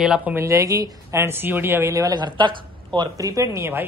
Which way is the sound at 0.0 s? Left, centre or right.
Centre.